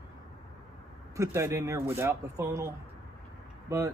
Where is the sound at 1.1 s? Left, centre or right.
Centre.